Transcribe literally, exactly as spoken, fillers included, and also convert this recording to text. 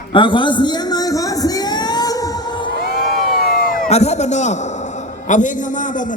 อ่าขอเสียงหน่อยขอเสียง อาไทยบ้านนอก เอาเพลงเข้ามาบ่.